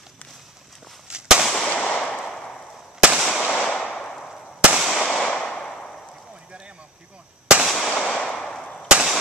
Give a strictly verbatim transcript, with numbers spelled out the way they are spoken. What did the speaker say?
Keep going. You got ammo. Keep going.